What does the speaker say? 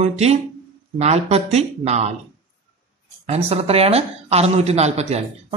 644. Answer എത്രയാണ്? 644.